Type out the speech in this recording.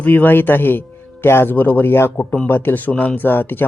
विवाहित आहे. त्याचबरोबर या कुटुंबातील सुनांचा तिच्या.